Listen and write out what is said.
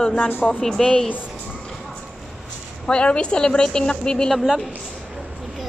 Non-coffee based. Why are we celebrating, Nak Bibi Love Love?